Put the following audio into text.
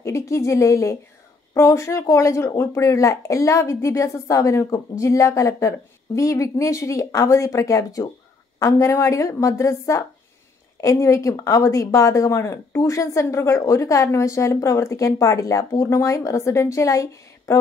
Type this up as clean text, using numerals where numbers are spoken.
ഇടുക്കി ജില്ലയിലെ പ്രൊഫഷണൽ കോളേജുകൾ ഉൾപ്പെടെയുള്ള എല്ലാ വിദ്യാഭ്യാസ സ്ഥാപനങ്ങൾക്കും ജില്ലാ കലക്ടർ വി വിഘ്നേശ്വരി അവധി പ്രഖ്യാപിച്ചു. അംഗനവാടികൾ, മദ്രസ എന്നിവയ്ക്കും അവധി ബാധകമാണ്. ട്യൂഷൻ സെന്ററുകൾ ഒരു കാരണവശാലും പ്രവർത്തിക്കാൻ പാടില്ല. പൂർണ്ണമായും റെസിഡൻഷ്യലായി.